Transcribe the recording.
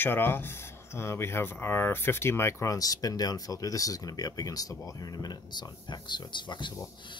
Shut off. We have our 50 micron Spindown filter. This is going to be up against the wall here in a minute. It's on PEX, so it's flexible.